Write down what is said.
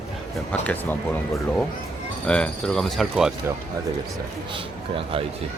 그냥 밖에서만 보는 걸로. 네, 들어가면 살 것 같아요. 아, 되겠어요. 그냥 가야지.